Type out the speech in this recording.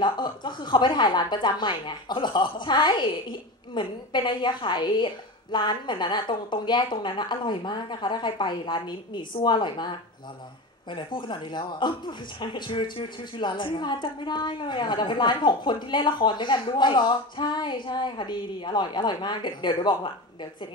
แล้วก็คือเขาไปถ่ายร้านประจำใหม่ไง เอาเหรอ ใช่เหมือนเป็นไอเฮียขายร้านเหมือนนั้นอะตรงแยกตรงนั้นอะอร่อยมากนะคะ ถ้าใครไปร้านนี้หมี่ซั่วอร่อยมาก เหรอเหรอไหนๆพูดขนาดนี้แล้วอ่ะ เออใช่ ชื่อร้านอะไรนะ ชื่อร้านจำไม่ได้เลยอะค่ะแต่เป็นร้านของคนที่เล่นละครด้วยกันด้วย อ๋อเหรอ ใช่ใช่ค่ะดีดีอร่อยอร่อยมากเดี๋ยวบอกละเดี๋ยวเสร็จ